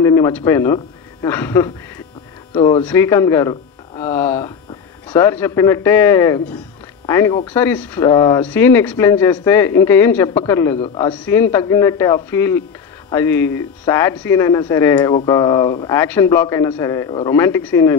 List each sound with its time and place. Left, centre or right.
0.0 s speech: centre
8.1 s speech: left
8.4 s a man's voice: centre